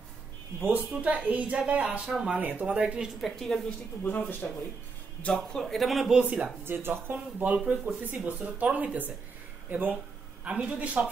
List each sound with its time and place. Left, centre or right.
0.6 s speech: right
3.2 s a woman's voice: centre
4.0 s speech: left
5.2 s a man's voice: centre
6.6 s speech: right